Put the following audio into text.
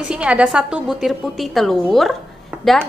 Di sini ada satu butir putih telur dan